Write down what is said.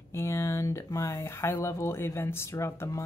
and my high-level events throughout the month.